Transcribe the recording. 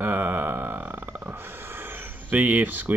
VF squared.